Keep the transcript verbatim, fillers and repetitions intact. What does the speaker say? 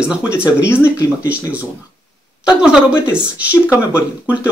Знаходяться в різних кліматичних зонах. Так можна робити з щіпками борін.